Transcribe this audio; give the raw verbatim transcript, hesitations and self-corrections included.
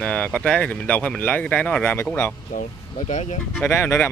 có trái thì mình đâu phải mình lấy cái trái nó ra mai cúc đâu. Đâu, lấy trái chứ. Lấy trái nó ra.